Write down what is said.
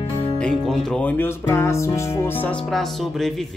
Encontrou em meus braços forças para sobreviver.